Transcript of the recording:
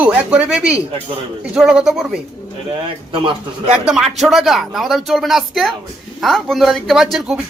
এক করে বেবি। এক করে। এই জোড়া কত পড়বে? এটা একদম 800 টাকা। একদম 800 টাকা। দামাদামি চলবে না আজকে। হ্যাঁ বন্ধুরা, দেখতে পাচ্ছেন খুবই।